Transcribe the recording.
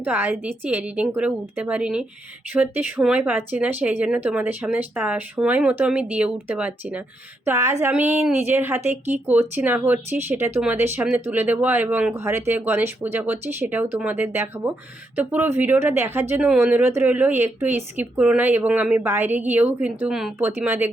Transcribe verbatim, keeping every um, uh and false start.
আজ দিচ্ছি, এডিটিং করে উঠতে পারিনি, সত্যি সময় পাচ্ছি না, সেই জন্য তোমাদের সামনে তা সময় মতো আমি দিয়ে উঠতে পারছি না। তো আজ আমি নিজের হাতে কি করছি না করছি সেটা তোমাদের সামনে তুলে দেবো, আর এবং ঘরেতে গণেশ পূজা করছি সেটাও তোমাদের দেখাবো। তো পুরো ভিডিওটা দেখার জন্য অনুরোধ রইল, একটু স্কিপ করো না। এবং আমি বাইরে গিয়েও কিন্তু প্রতিমা দেখ।